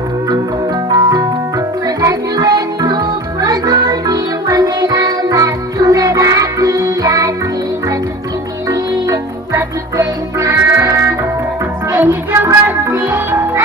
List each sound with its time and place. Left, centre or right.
1.9 s music: right
8.6 s music: right
11.9 s music: right